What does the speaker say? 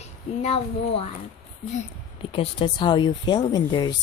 No more. Because that's how you feel when there's